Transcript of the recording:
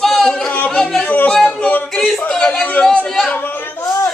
Padre, habla al pueblo, Cristo de la gloria.